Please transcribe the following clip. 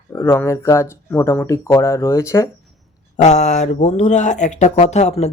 রঙের কাজ মোটামুটি করা রয়েছে। আর বন্ধুরা, একটা কথা আপনাদের।